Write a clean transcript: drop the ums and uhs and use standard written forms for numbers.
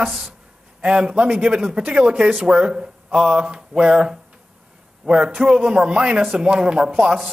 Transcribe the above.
S. And let me give it in the particular case where two of them are minus and one of them are plus.